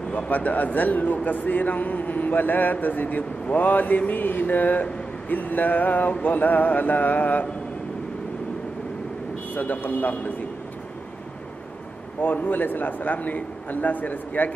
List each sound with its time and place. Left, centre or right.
0.3 s speech: left
9.5 s speech: left
12.2 s speech: left